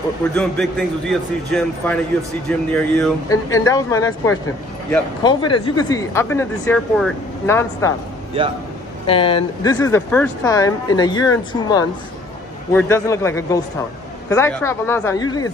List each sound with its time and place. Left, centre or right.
0.4 s speech: centre
8.4 s a man's voice: centre
9.0 s speech: centre